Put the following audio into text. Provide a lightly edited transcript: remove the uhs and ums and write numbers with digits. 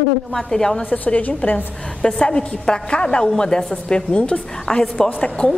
Meu material na assessoria de imprensa. Percebe que para cada uma dessas perguntas a resposta é